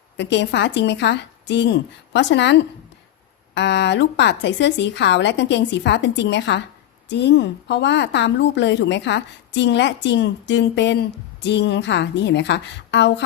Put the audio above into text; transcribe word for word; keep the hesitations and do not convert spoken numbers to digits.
กางเกงฟ้าจริงไหมคะ จริง เพราะฉะนั้น ลูกปัดใส่เสื้อสีขาวและกางเกงสีฟ้าเป็นจริงไหมคะ จริง เพราะว่าตามรูปเลยถูกไหมคะ จริงและจริงจึงเป็นจริงค่ะ นี่เห็นไหมคะ เอา